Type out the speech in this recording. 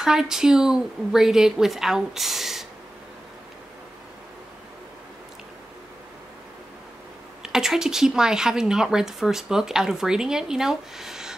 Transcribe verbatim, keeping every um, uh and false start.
Tried to rate it without... I tried to keep my having not read the first book out of rating it, you know?